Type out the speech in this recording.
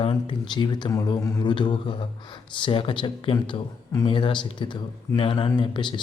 ఇలాంటి జీవితంలో మృదువుగా, చాకచక్యంతో, మేధాశక్తితో జ్ఞానాన్ని అభ్యసిస్తారు.